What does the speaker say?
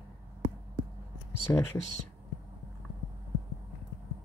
surface.